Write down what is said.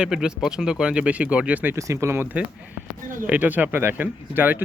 টাইপের ড্রেস পছন্দ করেন যে বেশি গর্জিয়াস না, একটু সিম্পলের মধ্যে, এটা হচ্ছে আপনারা দেখেন যারা একটু।